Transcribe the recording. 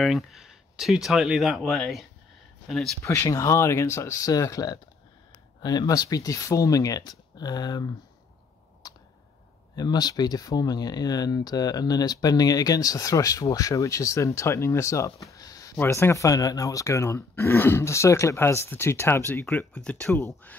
Too tightly that way, and it's pushing hard against that circlip, and it must be deforming it. It must be deforming it, yeah, and then it's bending it against the thrust washer, which is then tightening this up. Right, I think I found out now what's going on. The circlip has the two tabs that you grip with the tool.